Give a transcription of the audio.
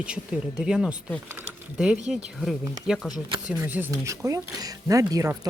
4,99 гривень. Я кажу ціну зі знижкою. Набір авто.